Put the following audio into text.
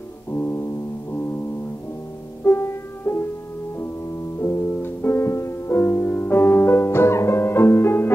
(no speech)